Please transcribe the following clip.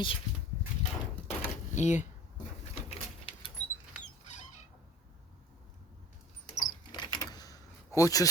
І хочу.